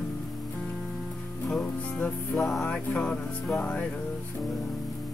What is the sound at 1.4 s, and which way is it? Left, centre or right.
Music, centre.